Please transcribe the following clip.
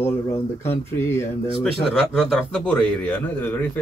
All around the country, and there especially the Ratnapura area, no? They were very